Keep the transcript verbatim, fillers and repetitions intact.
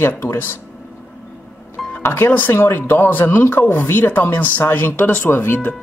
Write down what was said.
Criaturas. Aquela senhora idosa nunca ouvira tal mensagem em toda a sua vida.